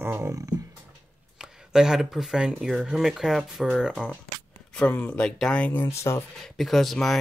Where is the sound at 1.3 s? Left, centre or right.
Centre.